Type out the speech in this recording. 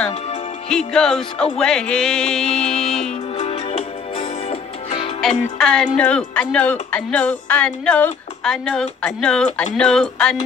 He goes away. And I know, I know, I know, I know, I know, I know, I know, I know.